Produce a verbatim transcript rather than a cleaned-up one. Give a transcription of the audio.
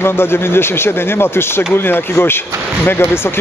Wygląda dziewięćdziesiąt siedem, nie ma tu szczególnie jakiegoś mega wysokiego.